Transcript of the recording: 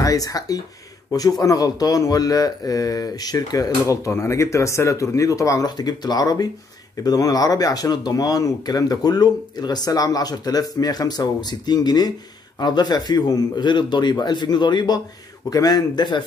عايز حقي وأشوف أنا غلطان ولا الشركة اللي غلطانة. أنا جبت غسالة تورنيدو، طبعا رحت جبت العربي بضمان العربي عشان الضمان والكلام ده كله. الغسالة عامله 10165 جنيه، أنا دافع فيهم غير الضريبة 1000 جنيه ضريبة، وكمان دافع.